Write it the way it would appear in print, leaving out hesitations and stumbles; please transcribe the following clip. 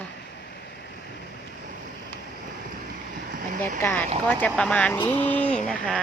บรรยากาศก็จะประมาณนี้นะคะ